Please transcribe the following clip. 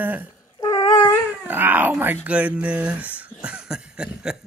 Oh my goodness.